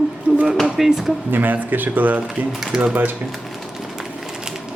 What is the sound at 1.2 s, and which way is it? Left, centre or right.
Speech, right.